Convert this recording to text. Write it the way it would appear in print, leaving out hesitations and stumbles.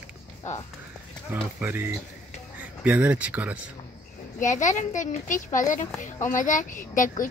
آه. آفرین. بیادرت چی کار است؟ بیادرم در پیش پدرم آمده در.